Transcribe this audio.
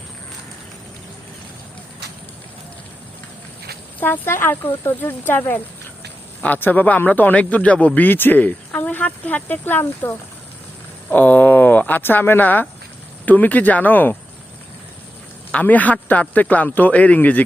Sir, sir, আর কত দূর যাবেন? আচ্ছা বাবা, আমরা তো অনেক দূর যাব বিচে। আমি হাঁটতে হাঁটতে ক্লান্ত। ও আচ্ছা আমেনা, তুমি কি জানো আমি হাঁটতে হাঁটতে ক্লান্ত এর ইংরেজি?